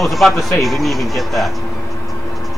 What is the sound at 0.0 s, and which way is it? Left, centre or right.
A man's voice, centre.